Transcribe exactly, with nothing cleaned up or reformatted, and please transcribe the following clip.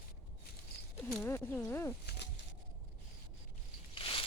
อื้อหืออื้อหือ